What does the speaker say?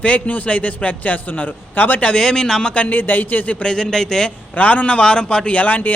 Fake న్యూస్లు అయితే spread చేస్తున్నారు. కాబట్టి అవేమీ నమ్మకండి దయచేసి. ప్రెజెంట్ అయితే రానున్న వారం పాటు ఎలాంటి